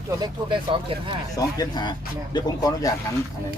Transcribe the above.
จุดเลขทูบได้275 275เดี๋ยวผมขออนุญาตหันอันนี้